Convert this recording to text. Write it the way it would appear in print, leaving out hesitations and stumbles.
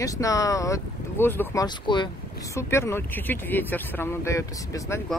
Конечно, воздух морской супер, но чуть-чуть ветер все равно дает о себе знать.